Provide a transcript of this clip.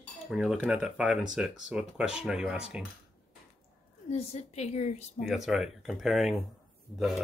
When you're looking at that 5 and 6, what question are you asking? Is it bigger or smaller? That's right. You're comparing the